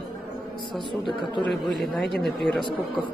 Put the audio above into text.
Сосуды, которые были найдены при раскопках.